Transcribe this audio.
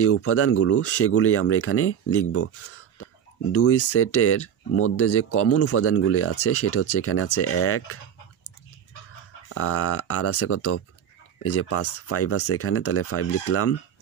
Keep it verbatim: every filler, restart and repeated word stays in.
উপাদানগুলো সেগুলি আমরা এখানে লিখব। দুই সেটের মধ্যে যে কমন উপাদানগুলি আছে সেটা হচ্ছে এখানে আছে এক, আর আছে কত, এই যে পাঁচ, ফাইভ আছে এখানে, তাহলে ফাইভ লিখলাম।